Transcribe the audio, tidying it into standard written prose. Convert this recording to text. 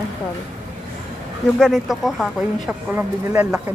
Sorry. Yung ganito ko ha, yung shop ko lang binili, ang laki.